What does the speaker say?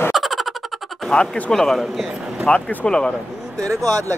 हाथ किसको लगा रहा है? हाथ किसको लगा रहा है? तू तेरे को हाथ लगा।